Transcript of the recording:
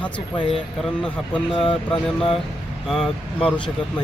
हाच उपाय आहे, कारण आपण प्राण्यांना मारू शकत नाही.